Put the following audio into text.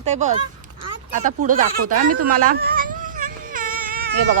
ते बस. आता पुढं दाखवतो मी तुम्हाला. हे बघा.